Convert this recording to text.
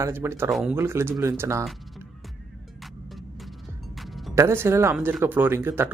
Arrange பண்ணி தரோம். உங்களுக்கு எலிஜிபிள் இருந்துச்சுன்னா டெரஸ் ஏரியாவில் அமைஞ்சிருக்க ஃப்ளோரிங்க்கு தட்டு.